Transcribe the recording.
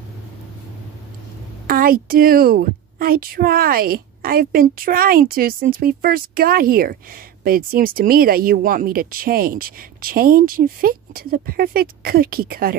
I do. I try. I've been trying to since we first got here. But it seems to me that you want me to change. Change and fit into the perfect cookie cutter.